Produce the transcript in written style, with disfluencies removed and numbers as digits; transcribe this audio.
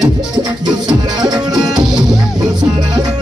यो सारा रोला, यो सारा।